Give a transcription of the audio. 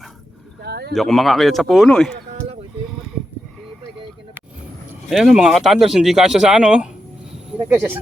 Hindi ako makakayat sa puno eh. Ayan o, mga kataders, hindi kasya sa ano.